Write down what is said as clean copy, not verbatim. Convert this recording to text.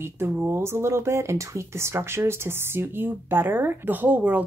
The rules a little bit and tweak the structures to suit you better. The whole world